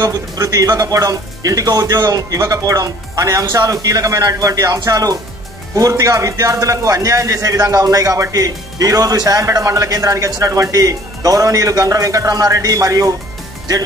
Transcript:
భృతి ఇవ్వకపోవడం, ఇంటికో ఉద్యోగం ఇవ్వకపోవడం అనే అంశాలు కీలకమైనటువంటి అంశాలు పూర్తిగా విద్యార్థులకు అన్యాయం చేసే విధంగా ఉన్నాయి. కాబట్టి ఈ రోజు శాయంపేట మండల కేంద్రానికి వచ్చినటువంటి గౌరవనీయులు గండ్ర వెంకటరమణారెడ్డి మరియు